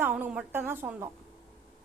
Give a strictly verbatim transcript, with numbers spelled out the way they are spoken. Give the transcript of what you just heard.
அவனுக்கு மட்டும்தான் சொந்தம்.